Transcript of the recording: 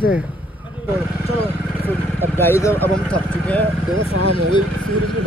चलो अब गाइस अब हम थक चुके हैं, देखो शाम हो गई, सूरज भी।